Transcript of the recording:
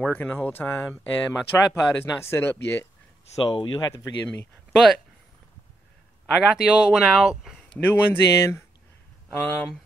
Working the whole time, and my tripod is not set up yet, so you'll have to forgive me. But I got the old one out, new one's in.